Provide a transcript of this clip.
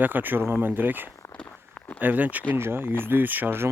Kaçıyorum hemen direkt. Evden çıkınca %100 şarjım.